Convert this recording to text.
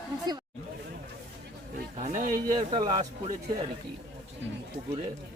এখানে এই যে একটা লাশ পড়েছে আর কি পুকুরে।